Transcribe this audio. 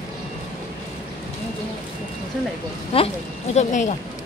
重新嚟過。嚇？我做咩㗎？